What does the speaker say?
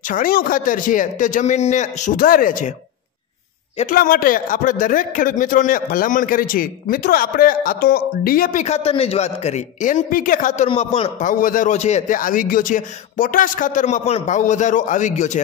છાણિયું ખાતર છે તે જમીનને સુધારે છે. એટલા માટે આપણે દરેક ખેડૂત મિત્રોને ભલામણ કરી છે. મિત્રો, આપણે આ તો ડીએપી ખાતરની જ વાત કરી, એનપીકે ખાતરમાં પણ ભાવ વધારો છે તે આવી ગયો છે, પોટાશ ખાતરમાં પણ ભાવ વધારો આવી ગયો છે.